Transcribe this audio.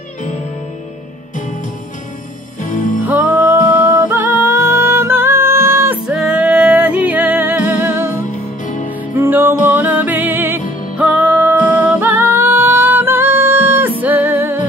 All by myself. Don't wanna be all by myself.